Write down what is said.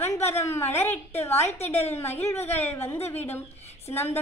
அவன் பதம் மலரிட்டு வாழ்த்திடல் மகிழ்வுகள் வந்துவிடும். சினந்த.